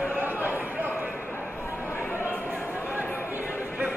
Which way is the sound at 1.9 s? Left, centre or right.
Left.